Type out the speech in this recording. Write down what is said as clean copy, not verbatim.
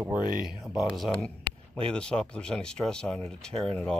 Worry about as I lay this up, if there's any stress on it, tearing it off.